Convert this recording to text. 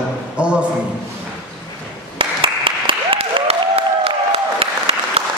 All of you.